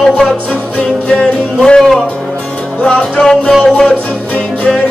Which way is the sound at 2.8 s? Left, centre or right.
Left.